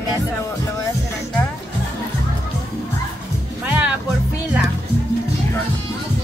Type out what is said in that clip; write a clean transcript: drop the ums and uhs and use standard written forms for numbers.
Lo voy a hacer acá. Vaya por fila.